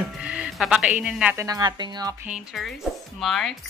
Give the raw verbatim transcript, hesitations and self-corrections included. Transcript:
Papakainin natin ang ating mga painters. Mark.